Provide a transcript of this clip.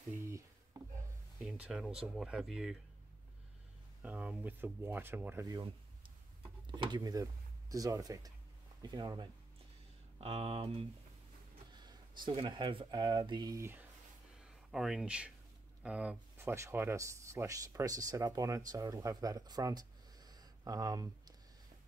The internals and what have you, with the white and what have you, and give me the desired effect, if you know what I mean. Still going to have the orange flash hider slash suppressor set up on it, so it'll have that at the front.